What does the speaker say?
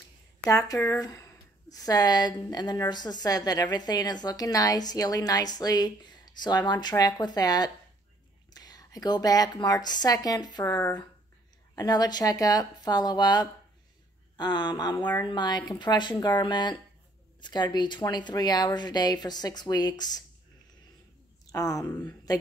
Doctor said, and the nurses said that everything is looking nice, healing nicely, so I'm on track with that. I go back March 2nd for another checkup, follow-up. I'm wearing my compression garment. It's got to be 23 hours a day for 6 weeks. They